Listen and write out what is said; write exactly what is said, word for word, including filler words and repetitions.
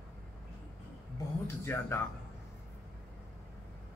बहुत ज़्यादा।